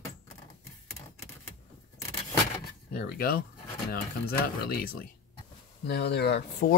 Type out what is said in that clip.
There we go. Now it comes out really easily. Now there are four